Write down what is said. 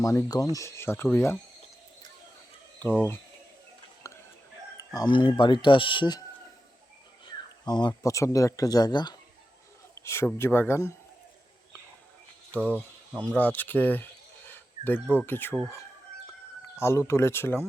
মানিকগঞ্জ, সাটুরিয়া। তো আমি বাড়িতে আসছি, আমার পছন্দের একটা জায়গা সবজি বাগান। তো আমরা আজকে দেখব কিছু আলু তুলেছিলাম।